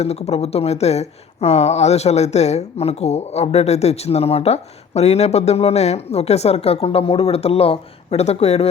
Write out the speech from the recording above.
ప్రభుత్వం అయితే ఆదేశాలు అయితే మనకు అప్డేట్ అయితే ఇచ్చిందనమాట. మరి ఈ నేపథ్యంలోనే ఒకేసారి కాకుండా 3 విడతల్లో విడతకు 7,000.